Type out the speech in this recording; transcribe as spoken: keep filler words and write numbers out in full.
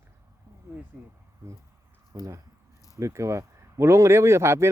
อยู่ซื่อ พุ่นน่ะลึกก็ว่าบ่ลงเด้บ่มีสภาพเปลี่ยน